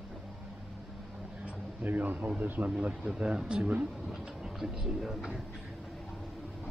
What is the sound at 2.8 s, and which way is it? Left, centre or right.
Speech, right.